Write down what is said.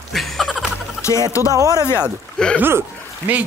Que é toda hora, viado. Juro. Meio.